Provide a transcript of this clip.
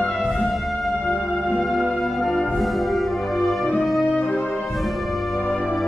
(no speech)